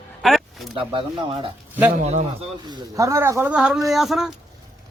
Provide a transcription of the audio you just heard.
আরে। ডাব্বা কোন না মারা। হারুনের কলেজে হারুনের আছে না?